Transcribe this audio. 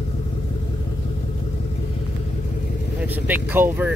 There's a big culvert.